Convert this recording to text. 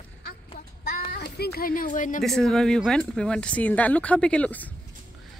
I think I know where number This is where we went. We went to see in that. Look how big it looks.